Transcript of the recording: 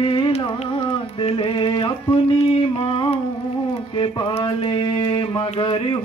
लाडले अपनी माओ के पाले मगर।